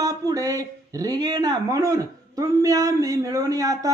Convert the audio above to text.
पुढे रिगेना, म्हणून तुम्ही आम्ही मिळून आता.